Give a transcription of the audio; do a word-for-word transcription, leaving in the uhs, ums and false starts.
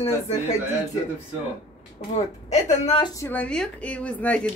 Спасибо, я Заходите. Жду все. Вот. Это наш человек, и вы знаете.